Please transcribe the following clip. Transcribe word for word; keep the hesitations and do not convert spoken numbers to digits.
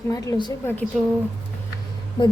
આટલું છે, બાકી તો.